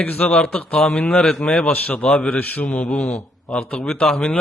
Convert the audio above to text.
Güzel artık tahminler etmeye başladı habire şu mu bu mu. Artık bir tahminler.